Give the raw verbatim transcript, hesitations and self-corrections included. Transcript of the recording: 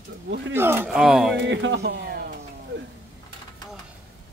What is he Oh. doing?